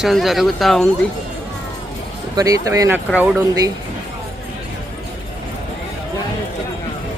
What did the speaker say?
జరుగుతూ ఉంది. విపరీతమైన క్రౌడ్ ఉంది.